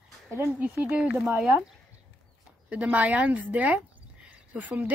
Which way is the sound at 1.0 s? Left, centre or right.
Centre.